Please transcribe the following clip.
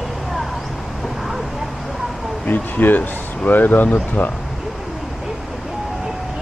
BTS right on the top.